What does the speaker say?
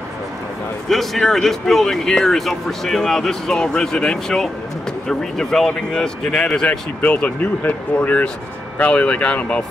This building here is up for sale now. This is all residential. They're redeveloping this. Gannett has actually built a new headquarters, probably like, I don't know, about